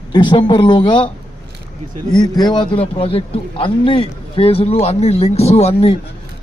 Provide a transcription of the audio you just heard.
డిసెంబర్లోగా ఈ దేవాదుల ప్రాజెక్టు అన్ని ఫేజులు, అన్ని లింక్స్, అన్ని